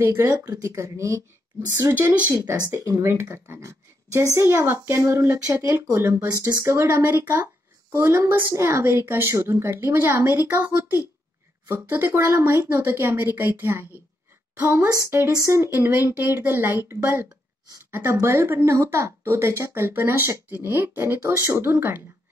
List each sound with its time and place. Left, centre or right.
0.0 s speech: right
1.8 s a woman's voice: right
2.3 s speech: right
2.8 s a woman's voice: right
4.4 s speech: right
10.2 s a woman's voice: right